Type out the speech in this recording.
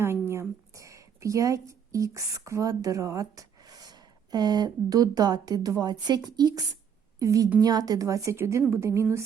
5х квадрат додати 20х, відняти 21 буде мінус.